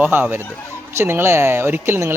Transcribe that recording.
ആവരുത്. പക്ഷെ നിങ്ങളെ ഒരിക്കലും നിങ്ങൾ